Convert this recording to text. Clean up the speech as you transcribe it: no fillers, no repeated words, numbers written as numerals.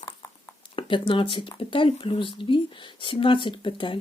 15 петель плюс 2, 17 петель.